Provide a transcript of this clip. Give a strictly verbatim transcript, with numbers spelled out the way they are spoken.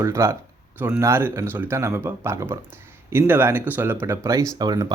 சொல்கிறார் சொன்னார் என்று சொல்லி தான் நம்ம இப்போ பார்க்க போகிறோம். இந்த வேனுக்கு சொல்லப்பட்ட ப்ரைஸ் அப்படின்னு.